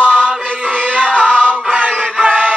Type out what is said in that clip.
Here our.